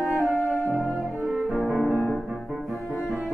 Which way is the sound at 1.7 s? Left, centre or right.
Left.